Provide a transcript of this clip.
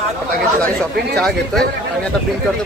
फटाक्याची झाली शॉपिंग, चहा घेतोय आणि आता बिल करतो.